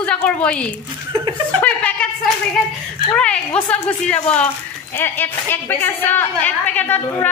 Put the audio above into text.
পূজা কৰিব ই। ছয় পেকেট, ছয় পেকেট, পুৰা এক বছৰ গুচি যাব। এক পেকেটত পুৰা।